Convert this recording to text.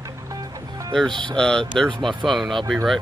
There's my phone. I'll be right